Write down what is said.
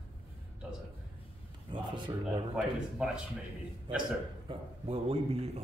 Doesn't Officer monitor that quite as much, maybe. Yes, sir. Will we be